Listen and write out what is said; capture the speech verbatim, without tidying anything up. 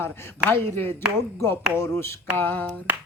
ভাইরে যোগ্য পুরস্কার।